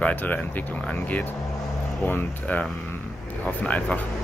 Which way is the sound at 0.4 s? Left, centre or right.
Left.